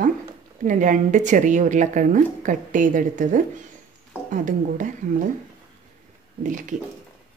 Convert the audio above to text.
പിന്നെ 2 ചെറിയ ഉരുളക്കിഴങ്ങ് കട്ട് ചെയ്തെടുത്തത് അതും കൂടെ നമ്മൾ ഇതിലേക്ക്.